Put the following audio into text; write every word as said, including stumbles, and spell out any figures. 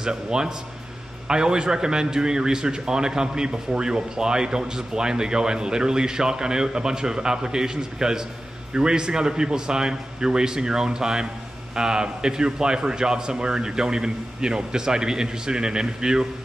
At once. I always recommend doing your research on a company before you apply. Don't just blindly go and literally shotgun out a bunch of applications, because you're wasting other people's time, you're wasting your own time. Um, if you apply for a job somewhere and you don't even, you know, decide to be interested in an interview,